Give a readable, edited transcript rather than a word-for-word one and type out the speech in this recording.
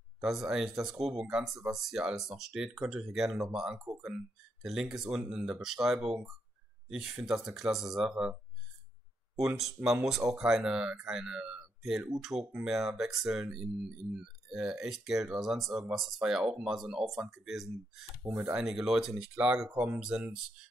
Das ist eigentlich das Grobe und Ganze, was hier alles noch steht. Könnt ihr euch gerne nochmal angucken. Der Link ist unten in der Beschreibung. Ich finde das eine klasse Sache. Und man muss auch keine PLU-Token mehr wechseln in Echtgeld oder sonst irgendwas. Das war ja auch immer so ein Aufwand gewesen, womit einige Leute nicht klargekommen sind.